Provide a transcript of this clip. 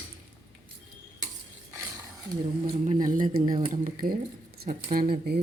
இது ரொம்ப ரொம்ப நல்லதுங்க, உடம்புக்கு சத்தானது.